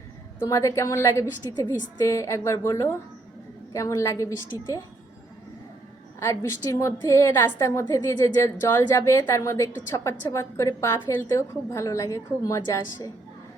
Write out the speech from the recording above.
তোমাদের কেমন লাগে বৃষ্টিতে ভিজতে একবার বলো, কেমন লাগে বৃষ্টিতে? আর বৃষ্টির মধ্যে রাস্তার মধ্যে দিয়ে যে জল যাবে তার মধ্যে একটু ছপাত ছপাত করে পা ফেলতেও খুব ভালো লাগে, খুব মজা আসে।